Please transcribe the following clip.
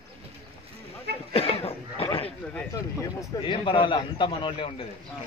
ఏం పర్వాలే, అంతా మనోళ్ళే ఉండేది.